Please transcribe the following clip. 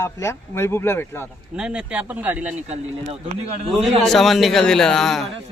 आपल्या महबूबला भेटला होता. नाही नाही, त्या पण गाडीला निकाल दिलेला होता. समान निकाल दिला हा.